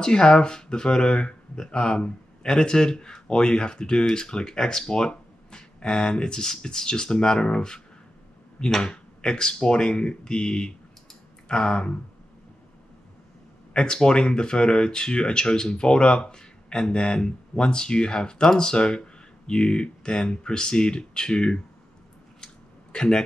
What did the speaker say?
Once you have the photo edited, all you have to do is click export, and it's just a matter of, you know, exporting the photo to a chosen folder. And then once you have done so, you then proceed to connect.